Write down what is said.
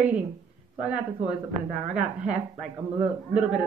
Eating. So I got the toys up in the diner. I got half, like a little bit of.